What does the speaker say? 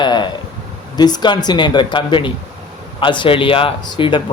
Wisconsin என்ற company Australia, Sweden.